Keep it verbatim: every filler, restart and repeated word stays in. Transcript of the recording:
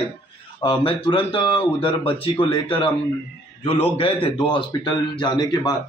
अ, मैं तुरंत उधर बच्ची को लेकर हम जो लोग गए थे दो हॉस्पिटल जाने के बाद।